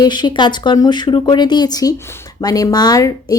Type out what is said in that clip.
এসে কাজকর্ম শুরু করে দিয়েছি। মানে মার এই